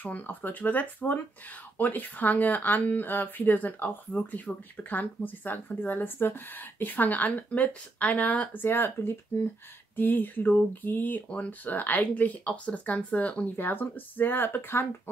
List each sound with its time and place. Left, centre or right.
0.0 s speech: left